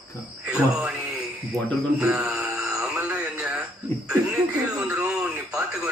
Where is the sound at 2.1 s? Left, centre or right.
Right.